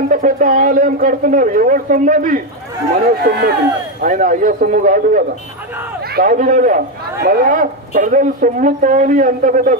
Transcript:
అంత పెద్ద ఆలయం కడుతున్నారు. ఎవరి సొమ్మది? మన సొమ్మది. ఆయన అయ్య సొమ్ము కాదు కదా, కాదు కదా. మళ్ళా ప్రజల సొమ్ముతోని అంత పెద్ద.